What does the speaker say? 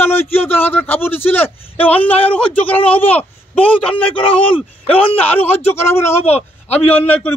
কিয় জনসাধাৰণক খাব দিছিলে? এই অন্যায় আৰু সহ্য কৰা নহ'ব। বহুত অন্যায় কৰা হ'ল, এই অন্যায় আৰু সহ্য কৰা নহ'ব। আমি অন্যায় কৰিব।